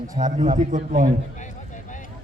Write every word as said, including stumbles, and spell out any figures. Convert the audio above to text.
ชัดครับ ดูที่กดปล่อย